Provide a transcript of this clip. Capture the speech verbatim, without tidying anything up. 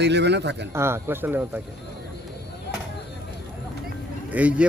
ইলেভেনে থাকেন? হ্যাঁ, ক্লাস্টার লেভেল থাকে। এই যে।